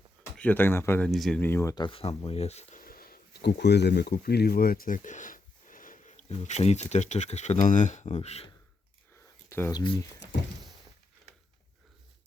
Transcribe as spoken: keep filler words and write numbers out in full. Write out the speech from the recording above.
Tu się tak naprawdę nic nie zmieniło, tak samo jest. Kukurydzę my kupili woreczek. Pszenicy też troszkę sprzedane, już coraz mniej.